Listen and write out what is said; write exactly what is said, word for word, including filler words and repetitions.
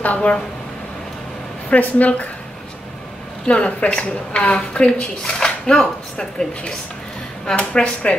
Our fresh milk. No, not fresh milk. Uh, cream cheese. No, it's not cream cheese. Uh, fresh cream.